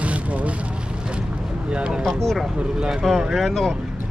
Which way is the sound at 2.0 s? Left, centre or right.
Centre.